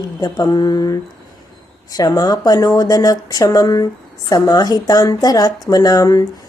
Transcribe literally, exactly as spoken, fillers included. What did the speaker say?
विज्ञपम्. श्रमापनोदनक्षमं समाहितान्तरात्मनां.